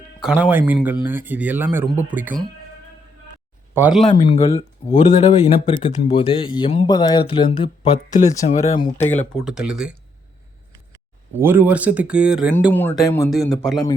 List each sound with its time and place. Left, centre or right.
0.2 s speech: centre
3.8 s speech: centre
4.0 s speech: centre
9.4 s speech: centre
11.3 s speech: centre